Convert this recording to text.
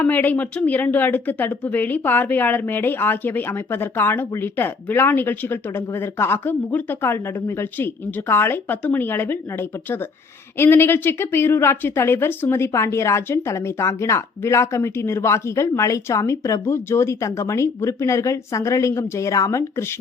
மேடை மற்றும் 2 அடுக்கு தடுப்பு வேலி, பார்வையாளர் மேடை ஆகியவை அமைப்பதற்கான உள்ளிட்ட விழா நிகழ்ச்சிகள் தொடங்குவதற்காக முகூர்த்தக்கால் நடும் நிகழ்ச்சி இன்று காலை 10 மணி அளவில் நடைபெற்றது. இந்த நிகழ்ச்சிக்கு பேரூராட்சி தலைவர் சுமதி பாண்டியராஜன் தலைமை தாங்கினார். விழா கமிட்டி நிர்வாகிகள் மலைச்சாமி, பிரபு, ஜோதி தங்கமணி, உறுப்பினர்கள் சங்கரலிங்கம் ஜெயராமன், கிருஷ்ணா.